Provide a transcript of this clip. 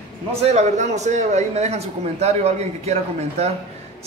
No sé, la verdad no sé, ahí me dejan su comentario, alguien que quiera comentar.